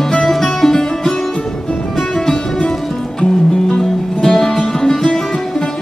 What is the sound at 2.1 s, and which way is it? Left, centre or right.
Music, centre.